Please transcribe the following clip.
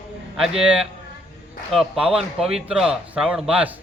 આજે પાવન પવિત્ર શ્રાવણ માસ.